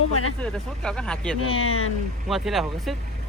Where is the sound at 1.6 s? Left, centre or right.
Left.